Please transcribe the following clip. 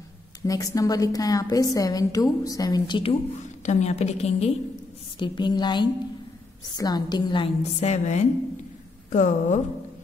Next number लिखा है यहाँ पे 72 72, तो हम यहाँ पे लिखेंगे sleeping line, slanting line 7, curve.